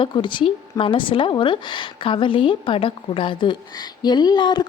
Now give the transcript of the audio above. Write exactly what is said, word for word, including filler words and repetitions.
குறித்து மனசில் ஒரு கவலையே படக்கூடாது. எல்லாருக்கும்.